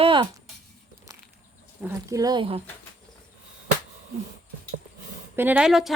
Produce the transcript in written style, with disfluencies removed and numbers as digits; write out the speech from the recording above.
อ นะคะกินเลยค่ะ เป็นอะไรรสชาติ